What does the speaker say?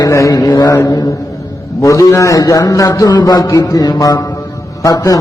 ইলাইহি রাজিউন। মদিনায় জান্নাতুল বাকিতে মা ফাতেমা।